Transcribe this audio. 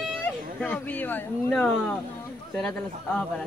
No viva. No. Cerrate los ojos para.